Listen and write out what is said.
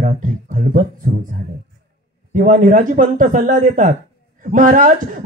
रात्री खलबत सुरू झालं. तेव्हा निराजी पंत सल्ला देतात, महाराज.